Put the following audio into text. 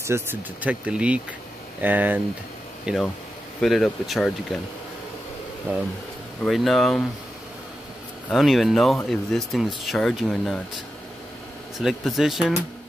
Just to detect the leak and, you know, fill it up with charge again. Right now, I don't even know if this thing is charging or not. Select position.